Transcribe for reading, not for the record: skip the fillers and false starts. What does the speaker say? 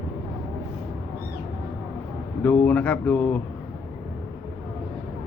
ดูนะครับดู